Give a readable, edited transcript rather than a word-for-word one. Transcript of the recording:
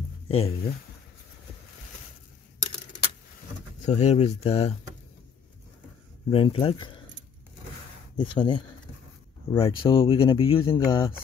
There we go. So here is the drain plug, this one here. Right, so we're going to be using a